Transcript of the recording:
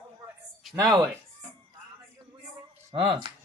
ના હોય. હા.